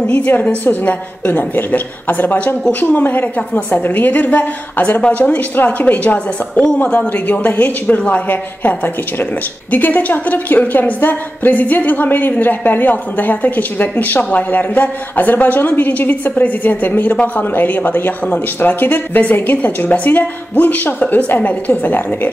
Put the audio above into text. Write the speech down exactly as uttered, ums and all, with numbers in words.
Liderinin sözünə önəm verilir. Azərbaycan qoşulmama hərəkatına sədrlik edir və Azərbaycanın iştirakı və icazəsi olmadan regionda heç bir layihə həyata keçirilmir. Diqqətə çatdırıb ki, ölkəmizdə Prezident İlham Əliyevin rəhbərliyi altında həyata keçirilən inkişaf layihələrində Azərbaycanın birinci vitse-prezidenti Mehriban xanım Əliyeva da yaxından iştirak edir və zəngin təcrübəsi ilə bu inkişafa öz əməli töhfələrini verir.